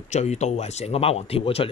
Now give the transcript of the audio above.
醉到啊，成個貓王跳咗出嚟。